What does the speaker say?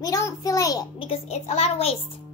We don't fillet it because it's a lot of waste.